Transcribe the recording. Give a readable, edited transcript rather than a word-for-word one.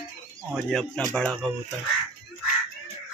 और ये अपना बड़ा कबूतर।